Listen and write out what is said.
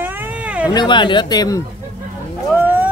ผมนึกว่าเหลือเต็ม โอ้